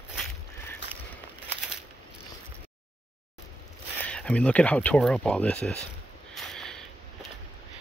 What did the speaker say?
I mean, look at how tore up all this is.